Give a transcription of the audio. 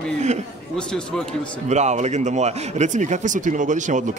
I usio svoje kljuse. Bravo, legenda moja. Reci mi, kakve su ti novogodišnje odluke?